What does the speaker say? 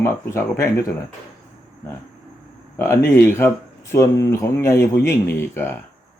มักผู้สาวก็แพงที่ตัวนั้น นะ อันนี้ครับส่วนของใหญ่ผู้ยิ่งนี่ก็